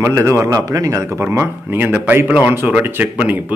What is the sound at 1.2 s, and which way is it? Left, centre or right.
Speech, right.